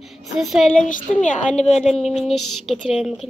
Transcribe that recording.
Size söylemiştim ya hani böyle miniş getirelim.